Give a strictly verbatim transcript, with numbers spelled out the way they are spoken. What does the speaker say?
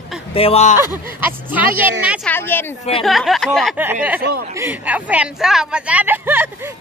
แต่ว่า อ่ะเช้าเย็นนะเช้าเย็น แฟนมักชอบแฟนชอบ แฟนชอบมาจ้า